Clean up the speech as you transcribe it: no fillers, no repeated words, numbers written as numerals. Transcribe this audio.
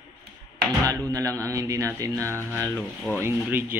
Panghalo na lang ang hindi natin nahalo o ingredient.